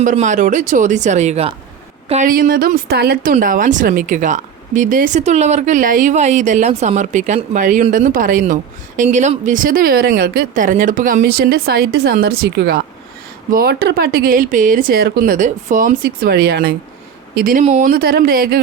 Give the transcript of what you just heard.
മെമ്പർമാരോട് ചോദിച്ചറിയുക. കഴിയുന്നതും സ്ഥലത്തുണ്ടാവാൻ ശ്രമിക്കുക. വിദേശത്തുള്ളവർക്ക് ലൈവായി ഇതെല്ലാം സമർപ്പിക്കാൻ വഴിയുണ്ടെന്ന് പറയുന്നു. എങ്കിലും വിശദ വിവരങ്ങൾക്ക് തെരഞ്ഞെടുപ്പ് കമ്മീഷന്റെ സൈറ്റ് സന്ദർശിക്കുക. വോട്ടർ പട്ടികയിൽ പേര് ചേർക്കുന്നത് ഫോം 6 വഴിയാണ്. ഇതിന് മൂന്ന് തരം രേഖകൾ.